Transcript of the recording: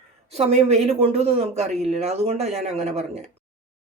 സമയം വെയിൽ കൊണ്ടുവന്ന് നമുക്കറിയില്ലല്ലോ. അതുകൊണ്ടാണ് ഞാൻ അങ്ങനെ പറഞ്ഞത്.